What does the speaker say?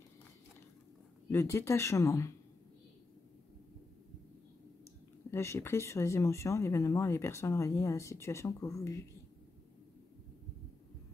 Le détachement. Lâchez prise sur les émotions, les événements et les personnes reliées à la situation que vous vivez.